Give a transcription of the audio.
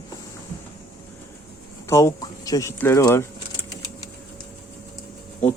Tavuk çeşitleri var.